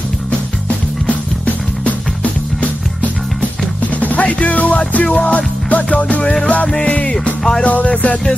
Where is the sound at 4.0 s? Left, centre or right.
Left.